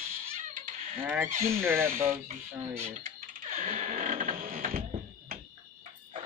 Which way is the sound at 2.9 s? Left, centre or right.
Right.